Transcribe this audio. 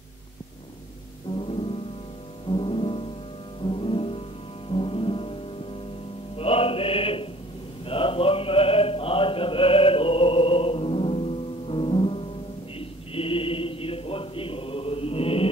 Vanni, ca quannu è pace veru, ti spingi tutti i munni.